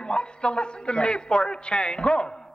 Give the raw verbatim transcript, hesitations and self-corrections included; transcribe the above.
Wants to listen to me for a change. Go.